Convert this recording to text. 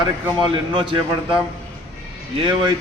కార్యక్రమాలు ఎన్నో చేపడతాం. ఏవైతే